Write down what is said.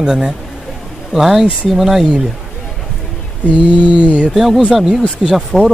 Né? Lá em cima na ilha. E eu tenho alguns amigos que já foram.